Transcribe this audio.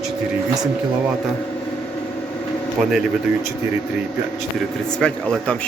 4,8 кВт. Панелі видають 4,35, 4,35, але там.